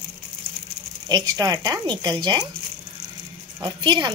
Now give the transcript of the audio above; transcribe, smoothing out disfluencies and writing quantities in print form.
Extra आटा निकल जाए। और फिर हम